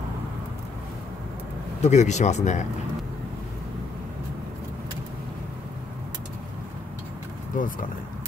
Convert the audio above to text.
ドキドキしますね。どうですかね。